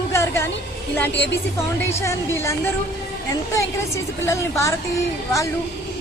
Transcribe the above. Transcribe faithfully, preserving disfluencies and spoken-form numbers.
గారు కానీ, ఇలాంటి ఏబీసీ ఫౌండేషన్ వీళ్ళందరూ ఎంతో ఎంకరేజ్ చేసి పిల్లల్ని, భారతి వాళ్ళు.